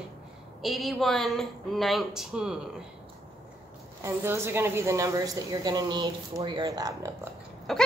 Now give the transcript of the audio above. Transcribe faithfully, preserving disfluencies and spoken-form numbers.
eighty-one nineteen. And those are gonna be the numbers that you're gonna need for your lab notebook. Okay.